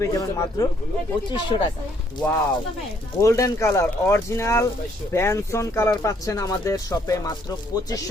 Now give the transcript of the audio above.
পেয়ে যাবেন মাত্র 2500 টাকা। Wow, golden colour, original Benson colour পাচ্ছেন আমাদের শপে মাত্র 2500।